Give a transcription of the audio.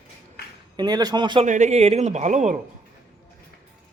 কিন্তু এটা সমস্যা হলো, এটা কিন্তু ভালো বড়।